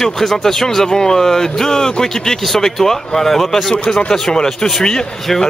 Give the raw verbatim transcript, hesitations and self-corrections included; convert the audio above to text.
Aux présentations, nous avons euh, deux coéquipiers qui sont avec toi. Voilà, on va passer aux présentations. Voilà, je te suis. Je vais vous